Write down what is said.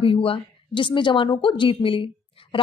भी हुआ, जिसमें जवानों को जीत मिली।